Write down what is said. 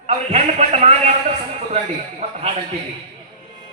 ಅವ್ರಿಗೆ ಹೆಣ್ಣು ಕೊಟ್ಟ ಮಾವ ಯಾರಂದ್ರೆ ಸುಮ್ಮನೆ ಕುತ್ಕೊಂಡಿ ಮತ್ತೆ ಹಾಡಂತೀವಿ.